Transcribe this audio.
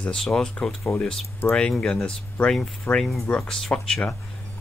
The source code for the Spring and the Spring framework structure.